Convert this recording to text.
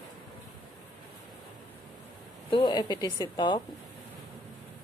Itu EPDC Talk.